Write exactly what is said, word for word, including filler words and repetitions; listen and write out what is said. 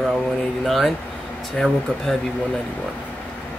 Around one eighty-nine. Today I woke up heavy, one ninety-one.